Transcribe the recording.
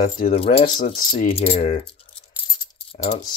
Do the rest. Let's see here. I don't